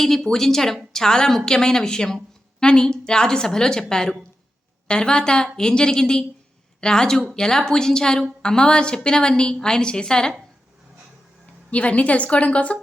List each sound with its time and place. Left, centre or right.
0.0 s a woman's voice: centre
11.7 s a woman's voice: left